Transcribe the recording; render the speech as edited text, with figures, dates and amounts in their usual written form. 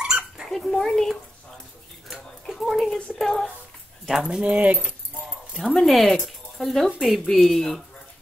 Good morning. Good morning, Isabella. Dominic. Dominic. Hello, baby.